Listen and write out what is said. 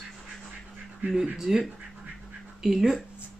Le 2 et le